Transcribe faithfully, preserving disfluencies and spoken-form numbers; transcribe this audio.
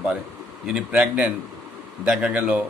পারে। যিনি প্রেগনেন্ট, দেখা গেল।